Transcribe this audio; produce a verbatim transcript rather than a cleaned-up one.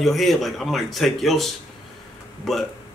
Your head, like I might take your, but.